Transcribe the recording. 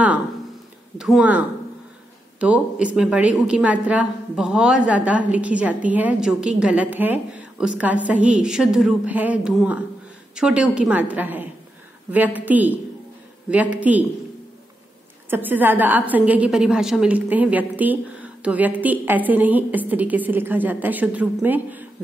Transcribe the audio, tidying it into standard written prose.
धुआं, तो इसमें बड़े ऊ की मात्रा बहुत ज्यादा लिखी जाती है जो कि गलत है, उसका सही शुद्ध रूप है धुआं, छोटे ऊ की मात्रा है। व्यक्ति, व्यक्ति सबसे ज्यादा आप संज्ञा की परिभाषा में लिखते हैं व्यक्ति, तो व्यक्ति ऐसे नहीं, इस तरीके से लिखा जाता है शुद्ध रूप में।